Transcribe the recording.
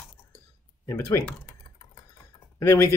in between. And then we